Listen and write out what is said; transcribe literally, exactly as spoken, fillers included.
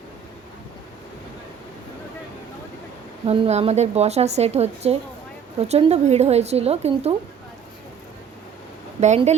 এখন আমাদের বসা সেট হচ্ছে। প্রচণ্ড ভিড় হয়েছিল, কিন্তু ব্যান্ডেল।